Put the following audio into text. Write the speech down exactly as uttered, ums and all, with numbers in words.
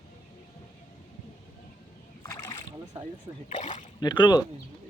ভালো সাইজ আছে। নেট করবো।